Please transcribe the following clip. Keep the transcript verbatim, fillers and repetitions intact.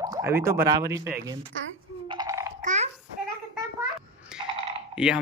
अभी तो बराबर ही पे है गेम। ये।